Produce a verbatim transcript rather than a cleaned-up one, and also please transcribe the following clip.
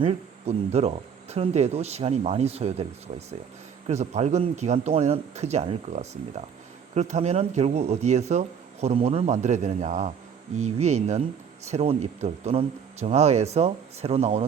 뿐더러 트는 데에도 시간이 많이 소요될 수가 있어요. 그래서 밝은 기간 동안에는 트지 않을 것 같습니다. 그렇다면은 결국 어디에서 호르몬을 만들어야 되느냐? 이 위에 있는 새로운 잎들 또는 정화에서 새로 나오는.